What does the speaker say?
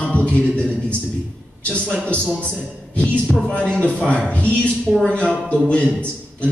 Complicated than it needs to be. Just like the song said, He's providing the fire. He's pouring out the winds. And